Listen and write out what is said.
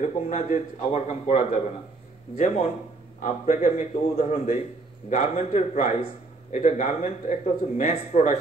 এরকম না যে ওভারকাম করা যাবে না। যেমন আপনাকে আমি একটা উদাহরণ দেই, গার্মেন্টের প্রাইস, এটা গার্মেন্ট একটা হচ্ছে ম্যাস প্রোডাকশন।